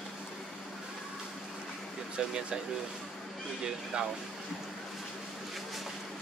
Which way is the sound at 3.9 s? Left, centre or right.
Right.